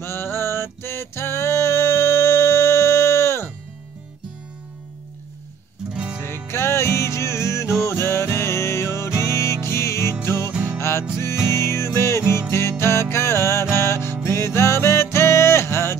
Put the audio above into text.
待ってた。世界中の誰よりきっと熱い夢見てたから、目覚めて。